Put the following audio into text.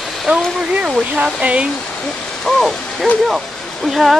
Over here we have a, oh, here we go. We have